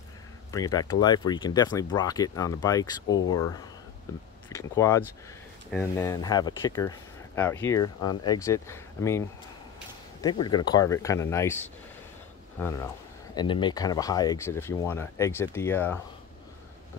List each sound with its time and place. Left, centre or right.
0.5 s speech: centre
10.2 s speech: centre